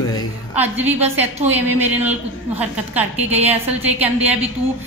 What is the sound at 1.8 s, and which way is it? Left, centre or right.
A woman's voice, centre.